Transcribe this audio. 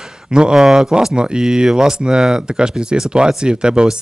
Ну, класно. І, власне, ти кажеш, після цієї ситуації в тебе ось.